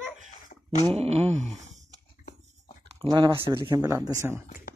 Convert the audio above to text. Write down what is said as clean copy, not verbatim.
والله أنا بحسب اللي كان بيلعب ده سمك.